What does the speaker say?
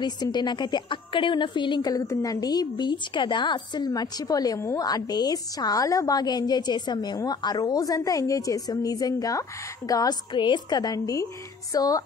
ఇస్తుంటే నాకైతే అక్కడే ఉన్న ఫీలింగ్ కలుగుతుందండి. బీచ్ కదా, అస్సలు మర్చిపోలేము. ఆ డేస్ చాలా బాగా ఎంజాయ్ చేసాం మేము. ఆ రోజంతా ఎంజాయ్ చేసాం. నిజంగా గాడ్స్ గ్రేస్ కదండి. సో.